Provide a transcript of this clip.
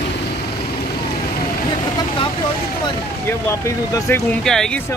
ये खत्म कहाँ पे होगी तुम्हारी? ये वापस उधर से घूम के आएगी।